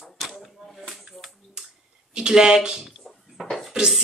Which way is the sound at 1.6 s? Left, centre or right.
Right.